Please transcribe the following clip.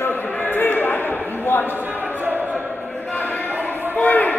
Two. You watch it. 3.